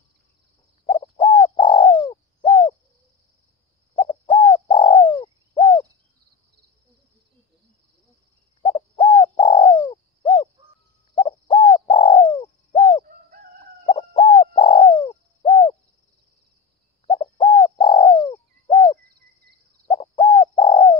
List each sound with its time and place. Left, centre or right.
0.8 s bird: left
3.9 s bird: centre
8.6 s bird: centre
17.0 s bird: left